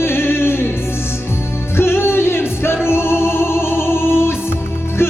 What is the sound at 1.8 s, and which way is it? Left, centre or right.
Music, left.